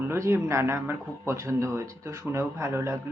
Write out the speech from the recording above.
বলল যে না না, আমার খুব পছন্দ হয়েছে। তো শুনেও ভালো লাগল।